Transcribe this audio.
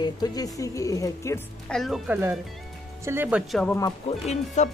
तो जैसे कि ये है kids yellow colour. चलिए बच्चों, अब हम आपको इन सब